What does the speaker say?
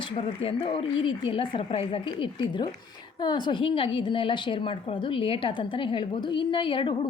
ಬರ್ತೈತಿ ಅಂದು ಅವ್ರು ಈ ರೀತಿ ಎಲ್ಲ ಸರ್ಪ್ರೈಸಾಗಿ ಇಟ್ಟಿದ್ದರು. ಸೊ ಹೀಗಾಗಿ ಇದನ್ನೆಲ್ಲ ಶೇರ್ ಮಾಡ್ಕೊಳ್ಳೋದು ಲೇಟ್ ಆತಂತಲೇ ಹೇಳ್ಬೋದು. ಇನ್ನು ಎರಡು ಹುಡುಗ.